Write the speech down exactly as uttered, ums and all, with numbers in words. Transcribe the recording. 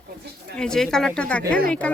এই যে এই কালারটা দেখেন, এই।